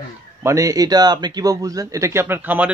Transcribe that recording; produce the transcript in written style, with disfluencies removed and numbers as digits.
মানে এটা আপনি কিভাবে বুঝলেন? এটা কি আপনার খামারের?